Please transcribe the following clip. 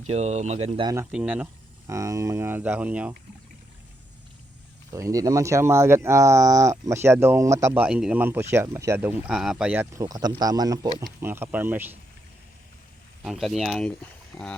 Medyo maganda na tingnan, no, ang mga dahon niya, oh. So hindi naman siya masyadong mataba, hindi naman po siya masyadong payat. So katamtaman lang po, no, mga ka-farmers, ang kaniyang.